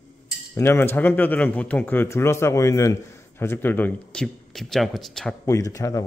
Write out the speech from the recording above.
왜냐면 작은 뼈들은 보통 그 둘러싸고 있는 조직들도 깊지 않고 작고 이렇게 하다.